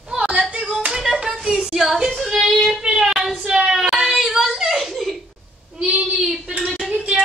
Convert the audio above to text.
Hola, tengo buenas noticias. ¿Qué sucedió, Esperanza? ¡Me he ido al Nini! Nini, pero me trajiste.